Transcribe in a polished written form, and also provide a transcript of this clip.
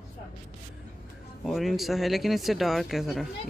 Orange सा है, लेकिन इससे डार्क है ज़रा।